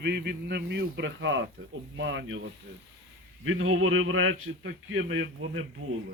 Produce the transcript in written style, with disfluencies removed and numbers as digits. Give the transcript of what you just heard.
Він не вмів брехати, обманювати. Він говорив речі такими, як вони були.